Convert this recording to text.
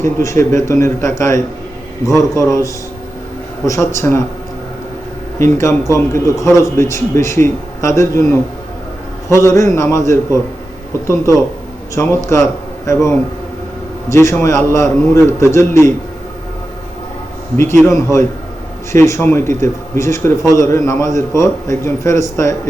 কিন্তু সে বেতনের টাকায় ঘর খরচ পোষাচ্ছে না, ইনকাম কম কিন্তু খরচ বেশি, তাদের জন্য ফজরের নামাজের পর অত্যন্ত চমৎকার এবং যে সময় আল্লাহর নূরের তাজাল্লি বিকিরণ হয় সেই সময়টিতে, বিশেষ করে ফজরের নামাজের পর একজন ফেরেশতা।